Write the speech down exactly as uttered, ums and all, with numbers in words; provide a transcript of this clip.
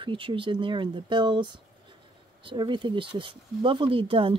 Creatures in there and the bells. So everything is just lovely done.